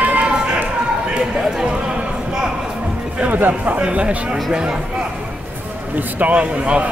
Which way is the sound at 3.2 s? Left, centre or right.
Right.